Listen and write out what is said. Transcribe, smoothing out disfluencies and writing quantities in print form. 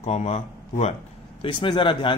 1। तो इसमें जरा ध्यान।